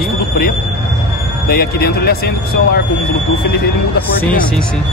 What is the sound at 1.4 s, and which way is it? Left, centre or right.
Speech, left.